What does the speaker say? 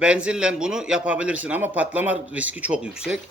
Benzinle bunu yapabilirsin ama patlama riski çok yüksek.